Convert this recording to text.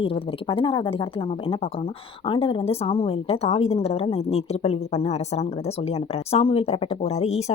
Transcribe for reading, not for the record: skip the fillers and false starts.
20 வரைக்கும். 16வது அதிகாரத்தில் நம்ம என்ன பார்க்குறோம்னா, ஆண்டவர் வந்து சாமுவேல்கிட்ட தாவீதுங்கிறவரை நீ திருப்பலி பண்ண அரசராங்கிறத சொல்லி அனுப்புறாரு. சாமுவேல் புறப்பட்டு போறாரு. ஈசா.